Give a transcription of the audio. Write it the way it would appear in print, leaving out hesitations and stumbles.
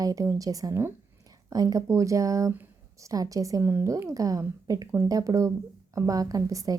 అయితే ఉంచేసాను. ఇంకా పూజ స్టార్ట్ చేసే ముందు ఇంకా పెట్టుకుంటే అప్పుడు బాగా కనిపిస్తాయి.